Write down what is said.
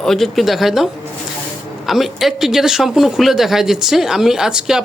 ওই যে একটু দেখাই দাও, আমি একটি ড্রেস সম্পূর্ণ খুলে দেখাই দিচ্ছি। আমি আজকে।